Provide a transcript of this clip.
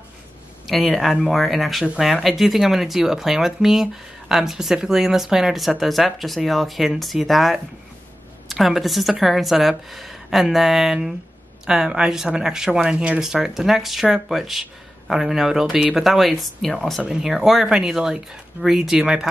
I need to add more and actually plan. I do think I'm going to do a plan with me specifically in this planner to set those up, just so y'all can see that. But this is the current setup. And then I just have an extra one in here to start the next trip, which I don't even know what it'll be, but that way it's, you know, also in here. Or if I need to like redo my